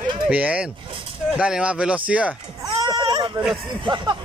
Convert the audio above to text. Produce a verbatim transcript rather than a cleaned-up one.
Bien. Dale más velocidad. Dale más velocidad.